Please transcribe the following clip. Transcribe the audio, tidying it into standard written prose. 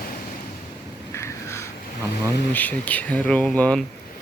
Aman şeker olan.